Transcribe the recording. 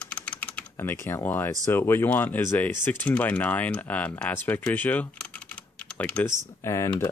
And they can't lie. So what you want is a 16:9 aspect ratio, like this, and